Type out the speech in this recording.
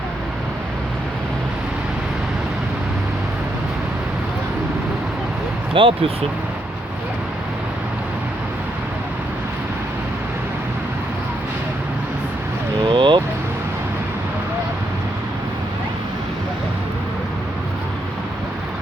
Ne yapıyorsun? Hop.